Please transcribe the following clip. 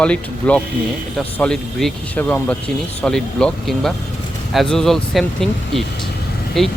Solid block নিয়ে। এটা solid brick হিসেবে আমরা চিনি, সলিড ব্লক কিংবা as usual same thing ইট। এই।